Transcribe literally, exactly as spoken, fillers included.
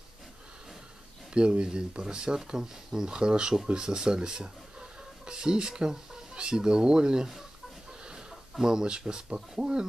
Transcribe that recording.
Первый день поросяткам. Он хорошо присосались к сиськам. Все довольны. Мамочка спокойна.